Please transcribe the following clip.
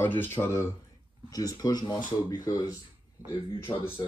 I just try to just push myself, because if you try to say